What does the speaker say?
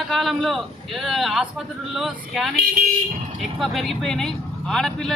కాలంలో ఆసుపత్రుల్లో స్కానింగ్ ఎక్కువ పెరిగిపోయినాయి. ఆడపిల్ల.